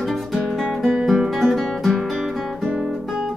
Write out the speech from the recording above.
(no speech)